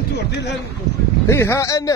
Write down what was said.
إيه ها أنا.